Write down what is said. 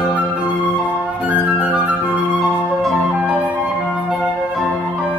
(no speech)